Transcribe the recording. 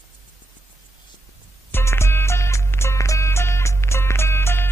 (no speech)